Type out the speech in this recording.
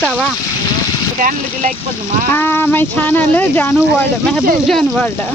My channel Janu world, Mehboob Janu world.